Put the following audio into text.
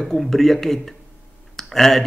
Kom breek het.